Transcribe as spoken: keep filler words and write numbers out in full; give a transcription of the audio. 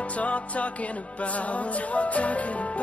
Talk, talking about. Talk, talking.